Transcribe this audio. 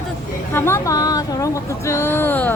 담아봐, 저런 것도 쭉.